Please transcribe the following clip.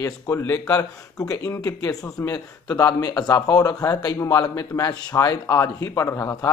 Case को लेकर, क्योंकि इनके केसों में तादाद में इजाफा हो रखा है कई ममालिक में। तो मैं शायद आज ही पढ़ रहा था।